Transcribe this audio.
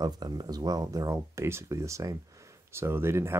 of them as well. They're all basically the same. So they didn't have